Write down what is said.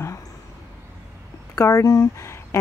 garden.